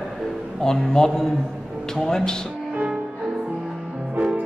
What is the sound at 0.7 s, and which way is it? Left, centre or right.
Speech, centre.